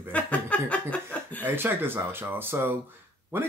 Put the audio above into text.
Hey, check this out, y'all. So when it